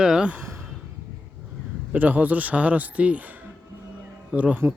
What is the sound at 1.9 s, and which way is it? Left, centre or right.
Speech, right.